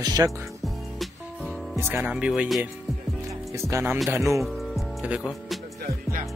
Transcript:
शक, इसका नाम भी वही है, इसका नाम धनु। ये देखो।